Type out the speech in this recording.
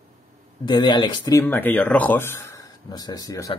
De Deal Extreme, aquellos rojos. No sé si os